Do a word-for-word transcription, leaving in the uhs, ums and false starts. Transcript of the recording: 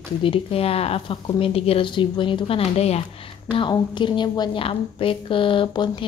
Jadi kayak vakum yang tiga ratus ribuan itu kan ada ya. Nah, ongkirnya buat nyampe ke Pontianak.